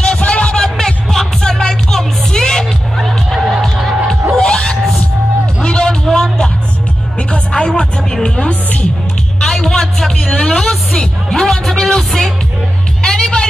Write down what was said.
If I have a big box on my bum, see? What? We don't want that. Because I want to be Lucy. I want to be Lucy. You want to be Lucy? Anybody?